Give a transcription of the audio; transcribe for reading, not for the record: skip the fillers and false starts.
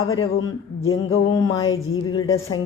സ്ഥാവരവും ജംഗമവുമായ ജീവികളുടെ.